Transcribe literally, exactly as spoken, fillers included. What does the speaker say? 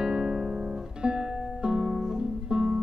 (no speech)